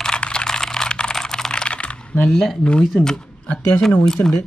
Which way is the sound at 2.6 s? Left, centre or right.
Left.